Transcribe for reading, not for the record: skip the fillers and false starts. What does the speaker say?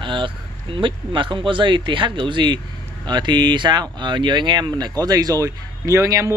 Mic mà không có dây thì hát kiểu gì? Thì sao? Nhiều anh em lại có dây rồi, nhiều anh em mua.